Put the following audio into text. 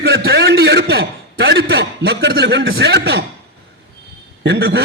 தோண்டி எடுப்போம், படிப்போம், மக்களிடத்தில் கொண்டு சேர்ப்போம் என்று.